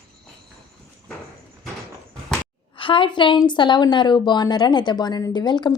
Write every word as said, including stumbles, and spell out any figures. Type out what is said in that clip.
Hi friends, ఎలా ఉన్నారు? బాగున్నారా? నేనైతే బాగున్నానండి. Welcome.